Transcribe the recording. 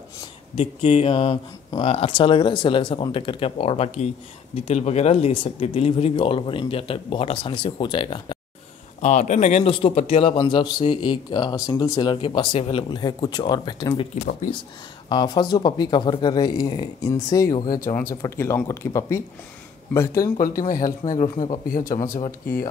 देख के अच्छा लग रहा है, सेलर से कांटेक्ट करके आप और बाकी डिटेल वगैरह ले सकते हैं। डिलीवरी भी all over India तक बहुत आसानी से हो जाएगा। Then again दोस्तों, पटियाला पंजाब से एक सिंगल सेलर के पास से अवेलेबल है कुछ और बेहतरीन ब्रीड की पपीज़। फर्स्ट जो पपी कवर कर रहे हैं इनसे यो है जर्मन शेफर्ड की लॉन्ग कोट की पपी। बेहतरीन क्वालिटी में, हेल्थ में, ग्रोथ में पपी है। जर्मन शेफर्ड की।